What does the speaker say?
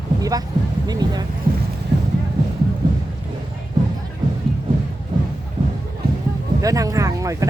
มีปะไม่มีใช่ไหม เดินห่างๆหน่อยก็ได้